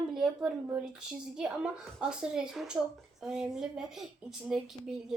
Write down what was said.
Bile yaparım böyle çizgi ama asıl resmi çok önemli ve içindeki bilgi.